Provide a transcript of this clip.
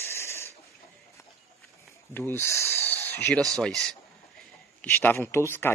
Dos girassóis, que estavam todos caídos.